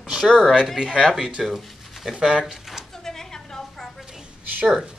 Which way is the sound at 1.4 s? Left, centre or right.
Centre.